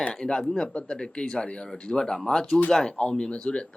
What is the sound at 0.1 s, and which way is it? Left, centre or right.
Speech, centre.